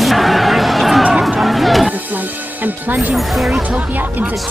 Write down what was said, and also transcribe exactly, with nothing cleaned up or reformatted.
Evil Bird is intent on ruining the flight and plunging Fairytopia into